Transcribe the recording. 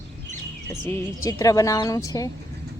પછી ચિત્ર બનાવવાનું છે.